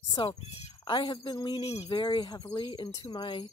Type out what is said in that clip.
So I have been leaning very heavily into my